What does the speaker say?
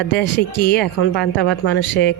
দেশে কি এখন পান্তা ভাত মানুষে।